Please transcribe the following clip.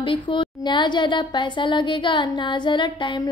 भी खुश, ना ज़्यादा पैसा लगेगा ना ज़्यादा टाइम।